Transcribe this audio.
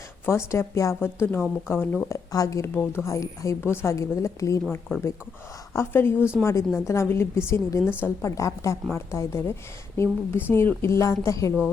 First step ಯಾವತ್ತೂ ನಾವು ಮುಖವನ್ನು ಆಗಿರ್ಬೋದು, ಐಬ್ರೋಸ್ ಆಗಿರ್ಬೋದು, ಎಲ್ಲ ಕ್ಲೀನ್ ಮಾಡ್ಕೊಳ್ಬೇಕು. ಆಫ್ಟರ್ ಯೂಸ್ ಮಾಡಿದ ನಂತರ ನಾವಿಲ್ಲಿ ಬಿಸಿ ನೀರಿಂದ ಸ್ವಲ್ಪ ಡ್ಯಾಪ್ ಡ್ಯಾಪ್ ಮಾಡ್ತಾ ಇದ್ದೇವೆ. ನೀವು ಬಿಸಿ ನೀರು ಇಲ್ಲ ಅಂತ ಹೇಳುವವರು.